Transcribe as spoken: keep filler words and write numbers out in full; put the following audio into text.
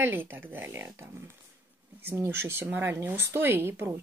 И так далее, там, изменившиеся моральные устои и прочее.